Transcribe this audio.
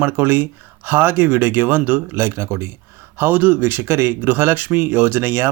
ಮಾಡ್ಕೊಳ್ಳಿ, ಹಾಗೆ ವಿಡಿಯೋಗೆ ಒಂದು ಲೈಕ್ನ ಕೊಡಿ. ಹೌದು ವೀಕ್ಷಕರೇ, ಗೃಹಲಕ್ಷ್ಮಿ ಯೋಜನೆಯ